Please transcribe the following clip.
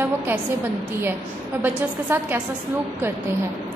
वो कैसे बनती है और बच्चे उसके साथ कैसा सलूक करते हैं।